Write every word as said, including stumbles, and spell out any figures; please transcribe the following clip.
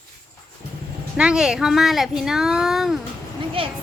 นางเอกเข้ามาแหละพี่น้อง นางเอก